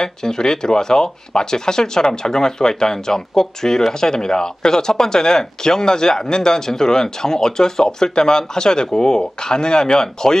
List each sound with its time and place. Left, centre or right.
0.0 s speech: left